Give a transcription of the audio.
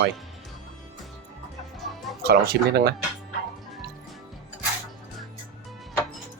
ขอลองชิมนิดนึงนะ